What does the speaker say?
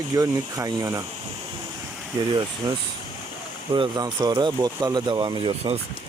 Göynük Kanyonu. Görüyorsunuz. Buradan sonra botlarla devam ediyorsunuz.